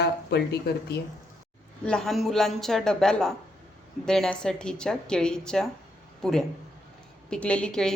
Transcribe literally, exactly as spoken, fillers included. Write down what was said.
पलटी करते. लहान मुलांच्या डब्याला देण्यासाठीच्या केळीच्या पुऱ्या. पिकलेली केळी.